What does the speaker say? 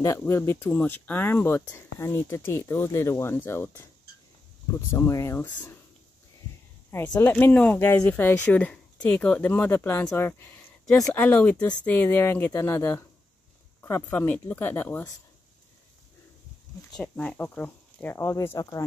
That will be too much harm, but I need to take those little ones out, put somewhere else. All right, so let me know, guys, if I should take out the mother plants or just allow it to stay there and get another crop from it. Look at that wasp. Check my okra. They're always okra.